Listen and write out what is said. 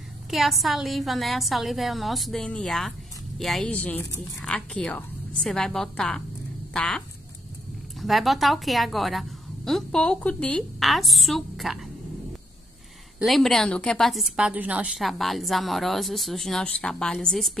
Porque a saliva, né? A saliva é o nosso DNA. E aí, gente, aqui, ó, você vai botar, tá? Vai botar o que agora? Um pouco de açúcar. Lembrando, quer participar dos nossos trabalhos amorosos, dos nossos trabalhos espirituais?